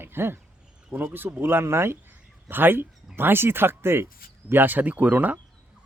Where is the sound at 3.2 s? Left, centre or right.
Right.